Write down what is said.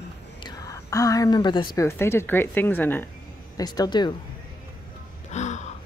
Oh, I remember this booth. They did great things in it. They still do.